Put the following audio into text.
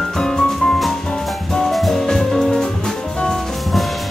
(no speech)